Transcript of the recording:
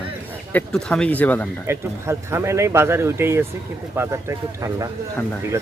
একটু থামে গেছে বাদামটা। একটু থামে নাই, বাজারে ওইটাই আছে, কিন্তু বাজারটা একটু ঠান্ডা। ঠান্ডা। যেগুলো।